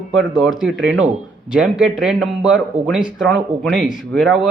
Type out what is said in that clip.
પર દોડતી ટ્રેનો, જેમ કે ટ્રેન નંબર 19319 વેરાવળ.